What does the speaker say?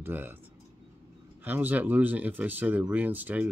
Death. How is that losing if they say they reinstated?